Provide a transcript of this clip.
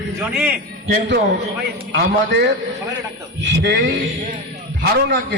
কিন্তু আমাদের সেই ধারণাকে।